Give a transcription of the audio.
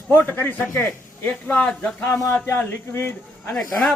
સ્ફોટ કરી શકે એટલા જથ્થામાં ત્યાં લિક્વિડ અને ઘણા.